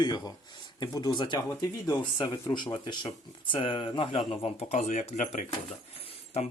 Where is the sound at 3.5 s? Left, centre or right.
Left.